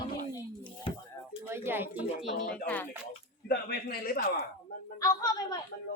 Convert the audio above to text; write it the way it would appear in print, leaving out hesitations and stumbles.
ตัวใหญ่จริงๆเลยค่ะ พี่ต้อยเอาไปข้างในเลยเปล่าอ่ะ เอาเข้าไปไว้